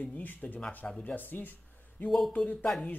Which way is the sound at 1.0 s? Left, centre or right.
Left.